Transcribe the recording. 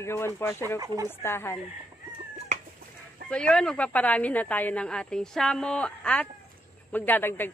Gawan portion ng kumustahan. So yun, magpaparami na tayo ng ating Shamo at magdadagdag.